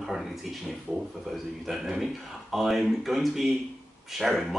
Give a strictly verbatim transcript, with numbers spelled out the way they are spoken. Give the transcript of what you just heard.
Currently teaching Year four, for those of you who don't know me. I'm going to be sharing my